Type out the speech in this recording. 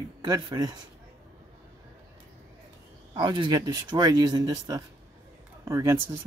Good for this. I'll just get destroyed using this stuff. Or against this.